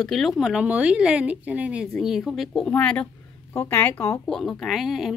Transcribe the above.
Cái lúc mà nó mới lên ý, cho nên thì nhìn không thấy cuộn hoa đâu. Có cái có cuộn, có cái em.